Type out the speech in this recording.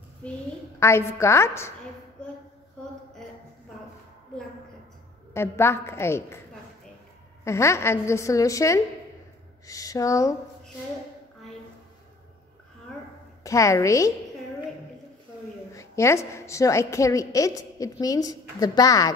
B. I've got. I've got a blanket. A backache. Backache. And the solution? Shall I carry? Carry it for you. Yes, so I carry it, it means the bag.